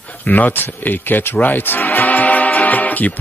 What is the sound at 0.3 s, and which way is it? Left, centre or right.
Speech, left.